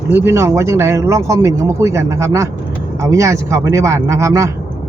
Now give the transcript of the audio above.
หรือพี่น้องว่าจังใดลองคอมเมนต์เข้ามาคุยกันนะครับนะ เอาวิญญาณสิเข้าไปในบ้านนะครับนะ